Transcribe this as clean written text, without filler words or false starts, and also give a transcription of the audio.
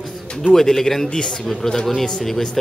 Due delle grandissime protagoniste di questa